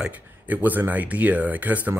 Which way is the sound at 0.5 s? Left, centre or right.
Right.